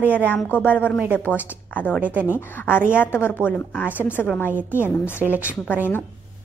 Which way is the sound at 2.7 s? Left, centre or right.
Left.